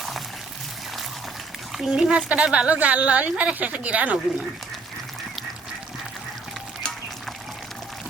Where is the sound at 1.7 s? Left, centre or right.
Centre.